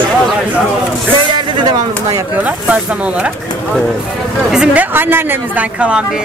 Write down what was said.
Köylerde de devamlı bundan yapıyorlar bazlama olarak. Evet. Bizim de anneannemizden kalan bir